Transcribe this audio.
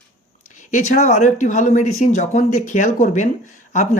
এছাড়াও আরও একটি ভালো মেডিসিন, যখন দিয়ে খেয়াল করবেন আপনার।